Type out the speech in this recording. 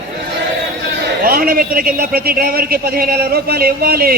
వాహనమిత్ర కింద ప్రతి డ్రైవర్ కి 15,000 రూపాయలు ఇవ్వాలి.